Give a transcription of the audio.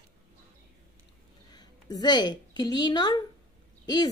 The cleaner is.